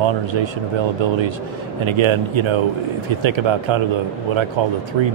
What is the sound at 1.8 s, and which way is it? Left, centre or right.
Speech, right.